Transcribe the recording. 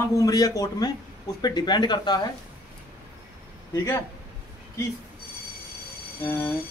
घूम रही है कोर्ट में, उस पर डिपेंड करता है, ठीक है, कि।